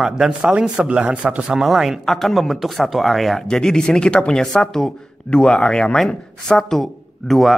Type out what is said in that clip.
Dan saling sebelahan satu sama lain akan membentuk satu area. Jadi di sini kita punya 1, 2 area main, 1, 2.